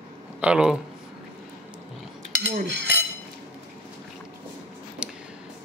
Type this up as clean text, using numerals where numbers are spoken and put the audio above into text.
Hallo. Morning.